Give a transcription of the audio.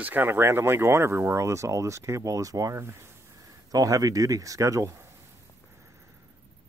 Just kind of randomly going everywhere. All this cable, all this wire. It's all heavy duty schedule.